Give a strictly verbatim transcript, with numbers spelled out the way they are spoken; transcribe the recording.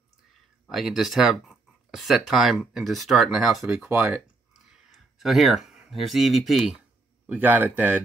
I can just have a set time and just start, and the house will be quiet. So here, here's the E V P. We got it dead.